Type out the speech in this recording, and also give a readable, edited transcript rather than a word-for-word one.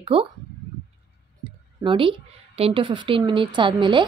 ನೋಡಿ, 10 to 15 minutes ಆದಮೇಲೆ.